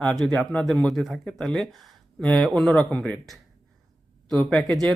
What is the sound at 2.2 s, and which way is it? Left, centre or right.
Speech, centre.